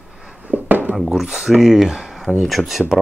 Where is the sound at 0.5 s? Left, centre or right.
Right.